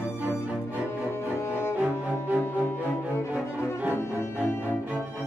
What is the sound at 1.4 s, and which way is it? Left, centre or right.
Cello, left.